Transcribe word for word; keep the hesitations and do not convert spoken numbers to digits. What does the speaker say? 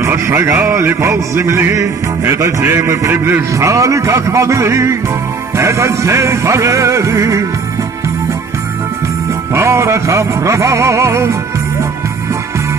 Прошагали полземли, этот день мы приближали, как могли. Это день победы порохом пропал.